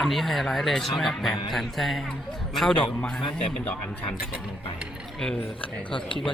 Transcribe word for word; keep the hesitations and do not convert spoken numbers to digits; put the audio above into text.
อันนี้ไฮไลท์เลยใช่ไหมแผงแทนแทงข้าวดอกไม้ มั่นใจเป็นดอกอัญชันผสมลงไป เออก็คิดว่า